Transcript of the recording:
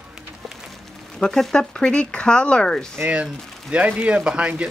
Look at the pretty colors. And the idea behind getting